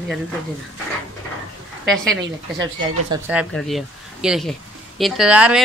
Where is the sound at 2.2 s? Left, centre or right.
Right.